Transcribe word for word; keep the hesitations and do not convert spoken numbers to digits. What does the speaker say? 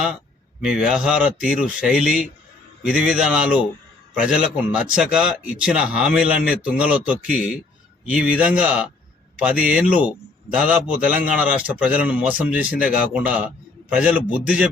మీ వ్యవహార తీరు, శైలి, విధి విధానాలు ప్రజలకు నచ్చక ఇచ్చిన హామీలన్నీ తుంగలో తొక్కి ఈ విధంగా పది ఏండ్లు దాదాపు తెలంగాణ రాష్ట్ర ప్రజలను మోసం చేసిందే కాకుండా ప్రజలు బుద్ధి.